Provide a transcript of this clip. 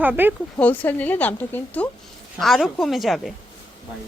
হবে। হোলসেল নিলে দামটা কিন্তু আরও কমে যাবে।